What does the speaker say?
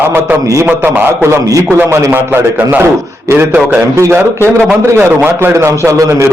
మతం, ఈ మతం, ఆ కులం, ఈ కులం అని మాట్లాడే కన్నా ఏదైతే ఒక ఎంపీ గారు, కేంద్ర మంత్రి గారు మాట్లాడిన అంశాల్లోనే మీరు.